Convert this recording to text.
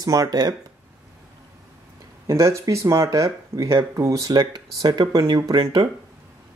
Smart App. In the HP Smart App, we have to select set up a new printer.